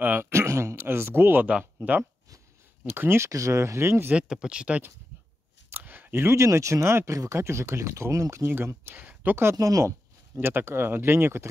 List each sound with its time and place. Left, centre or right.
0.0 s speech: right
0.3 s a sound: right
0.7 s speech: right
3.3 s speech: right
4.1 s speech: centre; by 11.4 s right